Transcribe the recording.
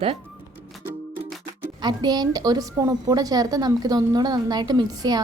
At the end ഒരു spoon ഉപ്പൂടെ ചേർത്ത് നമുക്കിതൊന്നുകൂടെ നന്നായിട്ട് മിക്സ് ചെയ്യാം.